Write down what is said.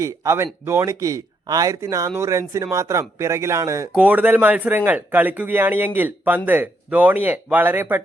അവൻ ധോണിക്ക് 1400 റൺസിന് മാത്രം പിറകിലാണ്. കൂടുതൽ മത്സരങ്ങൾ കളിക്കുകയാണ് എങ്കിൽ പന്ത് ധോണിയെ വളരെ.